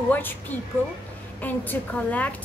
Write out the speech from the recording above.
Watch people and to collect.